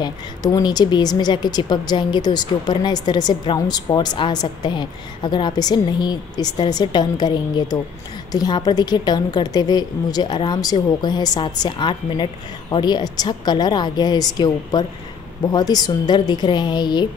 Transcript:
तो वो नीचे बेस में जाके चिपक जाएंगे, तो उसके ऊपर ना इस तरह से ब्राउन स्पॉट्स आ सकते हैं अगर आप इसे नहीं इस तरह से टर्न करेंगे तो। तो यहाँ पर देखिए टर्न करते हुए मुझे आराम से हो गए हैं 7 से 8 मिनट और ये अच्छा कलर आ गया है इसके ऊपर, बहुत ही सुंदर दिख रहे हैं ये।